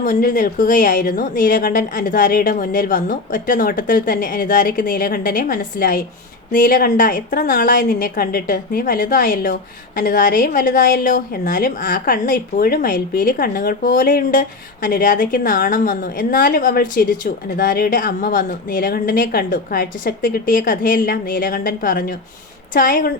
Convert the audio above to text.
മുന്നിൽ നിൽക്കുകയായിരുന്നു. നീലകണ്ഠൻ അനുതാരയുടെ മുന്നിൽ വന്നു. ഒറ്റ നോട്ടത്തിൽ തന്നെ അനുതാരയ്ക്ക് നീലകണ്ഠനെ മനസ്സിലായി. നീലകണ്ഠ, എത്ര നാളായി നിന്നെ കണ്ടിട്ട്. നീ വലുതായല്ലോ. അനുതാരയും വലുതായല്ലോ. എന്നാലും ആ കണ്ണ് ഇപ്പോഴും മയിൽപ്പീലി കണ്ണുകൾ പോലെയുണ്ട്. അനുരാധയ്ക്ക് നാണം വന്നു. എന്നാലും അവൾ ചിരിച്ചു. അനുതാരയുടെ അമ്മ വന്നു. നീലകണ്ഠനെ കണ്ടു. കാഴ്ചശക്തി കിട്ടിയ കഥയെല്ലാം നീലകണ്ഠൻ പറഞ്ഞു. ചായ.